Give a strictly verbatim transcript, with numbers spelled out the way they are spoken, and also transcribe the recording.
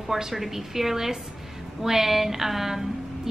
Force her to be fearless when um,